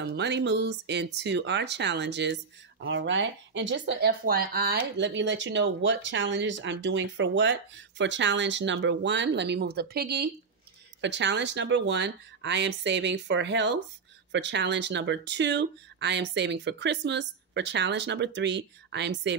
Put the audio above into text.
Money moves into our challenges. All right. And just a FYI, let me let you know what challenges I'm doing for what. For challenge number 1, let me move the piggy. For challenge number 1, I am saving for health. For challenge number 2, I am saving for Christmas. For challenge number 3, I am saving